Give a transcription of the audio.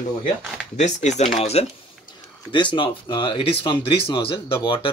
Over here, this is the nozzle. It is from this nozzle the water